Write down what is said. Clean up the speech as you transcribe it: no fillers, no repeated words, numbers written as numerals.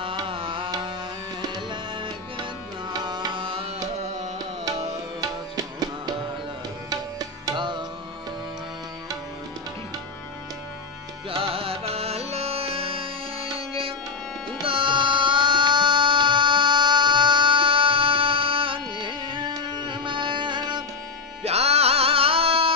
लगदा, सोहना लगदा, प्यारा लगदा। प्यारा।